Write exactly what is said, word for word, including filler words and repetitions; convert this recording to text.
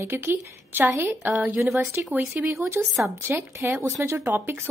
क्योंकि चाहे यूनिवर्सिटी कोई सी भी हो, जो सब्जेक्ट है उसमें जो टॉपिक्स।